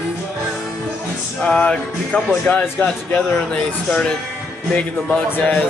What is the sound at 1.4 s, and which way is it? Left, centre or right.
Music, centre.